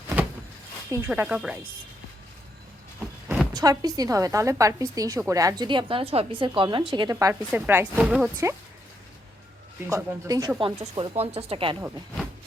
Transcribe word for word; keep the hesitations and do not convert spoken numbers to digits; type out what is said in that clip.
তিনশো টাকা প্রাইস। ছয় পিস নিতে হবে, তাহলে পার পিস তিনশো করে। আর যদি আপনারা ছয় পিসের কম নেন, সেক্ষেত্রে পার পিসের প্রাইস পড়বে হচ্ছে তিনশো পঞ্চাশ। তিনশো পঞ্চাশ করে, পঞ্চাশ টাকা অ্যাড হবে।